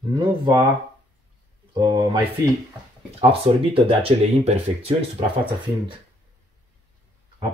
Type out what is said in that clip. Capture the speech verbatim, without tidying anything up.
Nu va uh, mai fi absorbită de acele imperfecțiuni, suprafața fiind.